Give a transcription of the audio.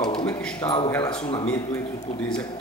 Como é que está o relacionamento entre o Poder Executivo?